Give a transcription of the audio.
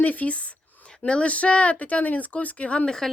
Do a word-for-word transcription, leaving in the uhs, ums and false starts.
Фіс, не лише Тетяни Вінсковської, Ганни.